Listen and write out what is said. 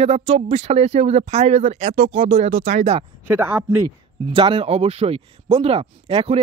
2024 সালে এসে যে 5S এর এত কদর, এত চাহিদা, সেটা আপনি জানেন অবশ্যই। বন্ধুরা, এখন।